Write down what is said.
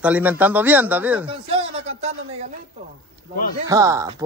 Está alimentando bien, David. Esa canción anda cantando Miguelito. Ja.